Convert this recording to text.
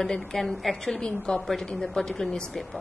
can actually be incorporated in the particular newspaper.